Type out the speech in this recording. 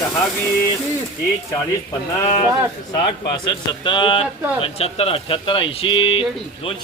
10, 20, 30, 40, 50, 60, 65, 70, 75, 78, 80, 200.